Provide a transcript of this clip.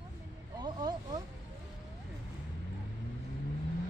Oh.